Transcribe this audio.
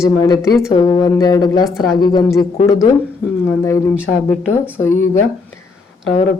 ಮಾಡೈತಿ. ಸೊ ಒಂದೆರಡು ಗ್ಲಾಸ್ ರಾಗಿ ಗಂಜಿ ಕುಡಿದು ಒಂದು 5 ನಿಮಿಷ ಬಿಟ್ಟು, ಸೊ ಈಗ ರವೆ.